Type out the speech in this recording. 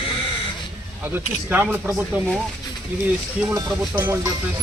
అది వచ్చి స్కాముల ప్రభుత్వము, ఇది స్కీముల ప్రభుత్వము అని చెప్పేసి.